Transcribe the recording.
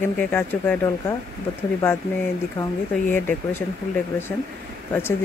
Second cake आ चुका है doll का, वो थोड़ी बाद में दिखाऊंगी। तो ये है decoration, full decoration. तो अच्छा।